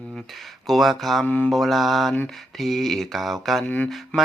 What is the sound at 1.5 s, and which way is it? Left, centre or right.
Speech, centre.